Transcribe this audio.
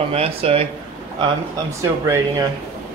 From her, so I'm still breeding her.